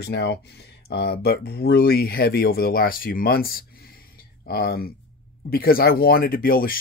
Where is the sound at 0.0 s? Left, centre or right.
Left.